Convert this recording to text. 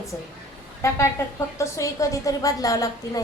टकाटक. फक्त सुई कधीतरी बदलावं लागते नाही.